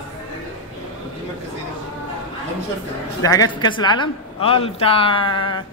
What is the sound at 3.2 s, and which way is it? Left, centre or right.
A woman's voice, centre.